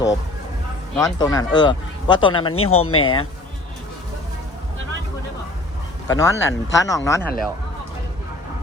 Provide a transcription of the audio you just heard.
บ นอนตรงนั้น เออ ว่าตรงนั้นมันมีโฮมแหม ก็นอนอยู่คนได้บอก ก็นอนนั่นพาน้องนอนหันแล้ว